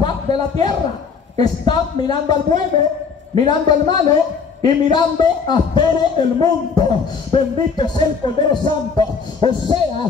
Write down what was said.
Faz de la tierra. Están mirando al bueno, mirando al malo y mirando a todo el mundo. Bendito sea el Cordero Santo. O sea,